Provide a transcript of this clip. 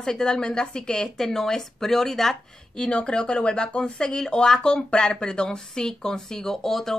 Aceite de almendra, así que este no es prioridad y no creo que lo vuelva a conseguir o a comprar, perdón, si consigo otro.